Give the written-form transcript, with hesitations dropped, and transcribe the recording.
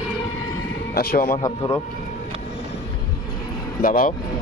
আসো, আমার হাত ধরো, দাঁড়াও।